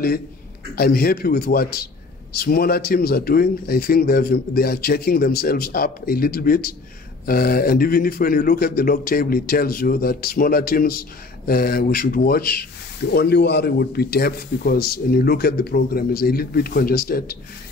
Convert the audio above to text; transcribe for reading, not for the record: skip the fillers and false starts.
I'm happy with what smaller teams are doing. I think they are checking themselves up a little bit. And even if when you look at the log table, it tells you that smaller teams we should watch. The only worry would be depth, because when you look at the program, it's a little bit congested.